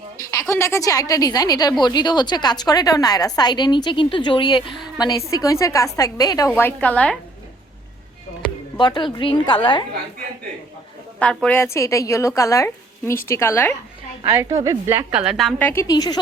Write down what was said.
এখন দেখাচ্ছি একটা ডিজাইন, এটার বডিতে হচ্ছে কাজ করে, এটাও নায়রা, সাইডে নিচে কিন্তু জড়িয়ে মানে সিকোয়েন্সের কাজ থাকবে। এটা white colour, bottle green colour, তারপরে আছে এটা ইয়েলো কালার, মিষ্টি কালার, আর এটা হবে ব্ল্যাক কালার। দামটা কি 300।